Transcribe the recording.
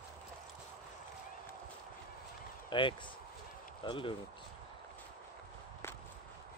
Rex, ta det lugnt.